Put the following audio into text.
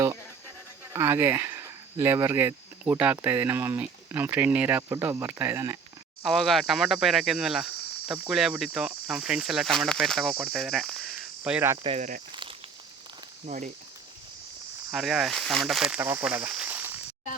ಹಾಗೆ ಲೇಬರ್ಗೆ ಊಟ ಹಾಕ್ತಾಯಿದೆ ನಮ್ಮ ಮಮ್ಮಿ. ನಮ್ಮ ಫ್ರೆಂಡ್ ನೀರು ಹಾಕ್ಬಿಟ್ಟು ಬರ್ತಾ ಇದ್ದಾನೆ. ಅವಾಗ ಟೊಮೊಟೊ ಪೈರು ಹಾಕಿದ್ಮೇಲೆ ತಪ್ಪುಗುಳಿ ಆಗ್ಬಿಟ್ಟಿತ್ತು. ನಮ್ಮ ಫ್ರೆಂಡ್ಸ್ ಎಲ್ಲ ಟೊಮೊಟೊ ಪೈರು ತಗೋ ಕೊಡ್ತಾಯಿದ್ದಾರೆ, ಪೈರು ಹಾಕ್ತಾಯಿದ್ದಾರೆ ನೋಡಿ. ಅವ್ರಿಗೆ ಟೊಮೊಟೊ ಪೈರು ತಗೋ ಕೊಡೋದು.